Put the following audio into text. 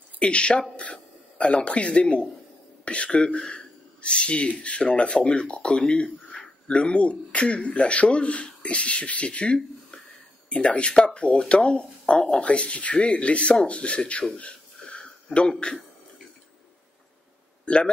Échappe à l'emprise des mots, puisque si, selon la formule connue, le mot tue la chose et s'y substitue, il n'arrive pas pour autant à en restituer l'essence de cette chose. Donc, la